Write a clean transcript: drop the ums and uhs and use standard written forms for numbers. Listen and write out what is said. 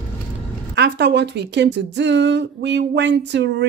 After what we came to do, we went to